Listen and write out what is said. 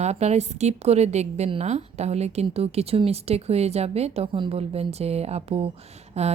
আপনারা স্কিপ করে দেখবেন না, তাহলে কিন্তু কিছু মিস্টেক হয়ে যাবে, তখন বলবেন যে আপু।